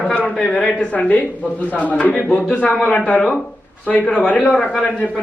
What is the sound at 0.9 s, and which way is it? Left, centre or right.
A man's voice, left.